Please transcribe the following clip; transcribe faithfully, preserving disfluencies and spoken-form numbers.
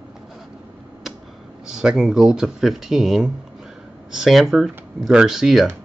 Second gold to fifteen, Sanford Garcia.